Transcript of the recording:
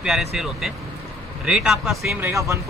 प्यारे सेल होते हैं। रेट आपका सेम रहेगा।